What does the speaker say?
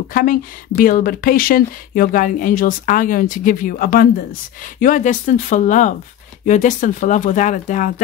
Coming. Be a little bit patient. Your guardian angels are going to give you abundance. You are destined for love. You are destined for love without a doubt.